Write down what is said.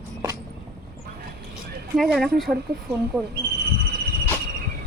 হ্যাঁ, আমরা এখন স্বরূপকে ফোন করবো।